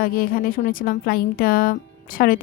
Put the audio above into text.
আগে এখানে শুনেছিলাম ফ্লাইংটা সাড়ে